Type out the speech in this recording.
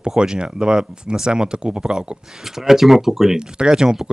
Походження. Давай внесемо таку поправку. В третьому поколінні. В третьому поколінні.